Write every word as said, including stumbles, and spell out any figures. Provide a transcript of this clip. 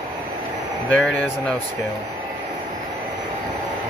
There it is in O scale.